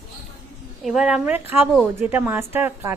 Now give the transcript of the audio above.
এবার আমরা খাবো যেটা মাছটা।